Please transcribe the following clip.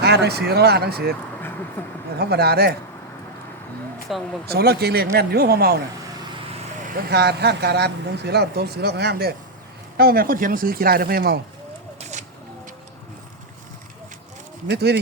อ่านหนังสือเราอ่านหนังสือ ธรรมดาเด้ ส่องเบิ่ง สมเราเก่งเลขแม่นอยู่พอเมาน่ะ บางทางการอ่านหนังสือเราตัวหนังสือเราก็งามเด้ ถ้าว่าแม่นคนเขียนหนังสือขี้ลายเด้อพ่อเมา ไม่ตุ้ย